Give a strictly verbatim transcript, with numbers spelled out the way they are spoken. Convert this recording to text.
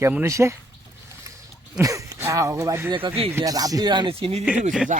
কেমন এসে? হ্যাঁ, ওকে বাদ দিয়ে কি যে রাব্বি আনে চিনি দিতে কইছে যা।